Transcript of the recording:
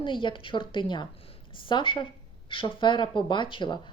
Як чортеня. Саша шофера побачила.